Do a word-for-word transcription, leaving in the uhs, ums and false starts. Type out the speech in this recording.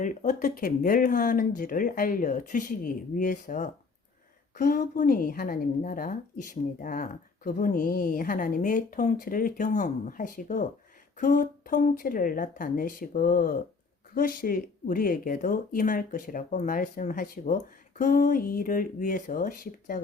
어떻게 멸하는지를 알려주시기 위해서 그분이 하나님 나라이십니다. 그분이 하나님의 통치를 경험하시고 그 통치를 나타내시고 그것이 우리에게도 임할 것이라고 말씀하시고 그 일을 위해서 십자가.